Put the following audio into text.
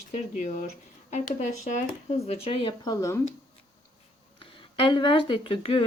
Diyor. Arkadaşlar, hızlıca yapalım. El verdetu gül.